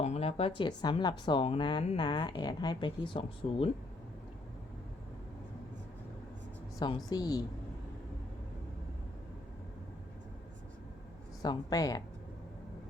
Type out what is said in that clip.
2 แล้วก็ 7สำหรับ 2 นั้นนะ แอดให้ไปที่ 20 24 28